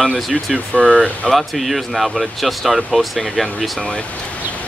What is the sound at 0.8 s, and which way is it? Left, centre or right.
Speech, right.